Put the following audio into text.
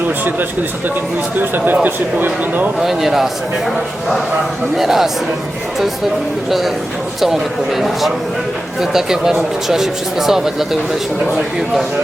Zdarzyło ci się grać kiedyś na takim boisku już, tak jak w pierwszej połowie wyglądało? No i nie raz. Nie raz. To jest, że, co mogę powiedzieć? To takie warunki trzeba się przystosować, dlatego graliśmy drugą piłkę.